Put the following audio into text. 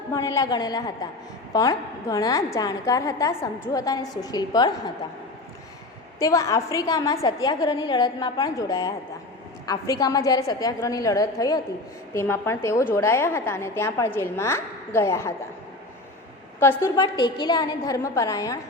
ભણેલા ગણેલા હતા, પણ ઘણા જાણકાર હતા, સમજુ હતા અને સુશીલ પણ હતા. તેઓ આફ્રિકામાં સત્યાગ્રહની લડતમાં પણ જોડાયા હતા. આફ્રિકામાં જ્યારે સત્યાગ્રહની લડત થઈ હતી તેમાં પણ તેઓ જોડાયા હતા અને ત્યાં પણ જેલમાં ગયા હતા. કસ્તુરબા ટેકીલા અને ધર્મપરાયણ.